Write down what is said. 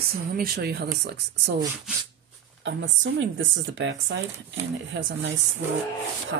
So let me show you how this looks. So I'm assuming this is the back side, and it has a nice little pop.